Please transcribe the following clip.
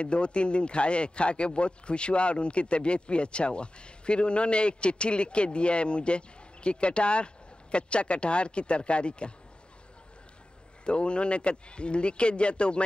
2-3 दिन खाए, खा के बहुत खुश हुआ और उनकी तबीयत भी अच्छा हुआ। फिर उन्होंने एक चिट्ठी लिख के दिया है मुझे कि कटहर, कच्चा कटहर की तरकारी का, तो उन्होंने लिख के दिया, तो मैं।